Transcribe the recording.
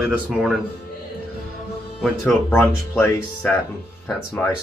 This morning, went to a brunch place, sat and had some ice.